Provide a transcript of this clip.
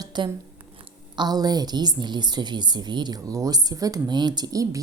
Але різні лісові звірі, лосі, ведмеді і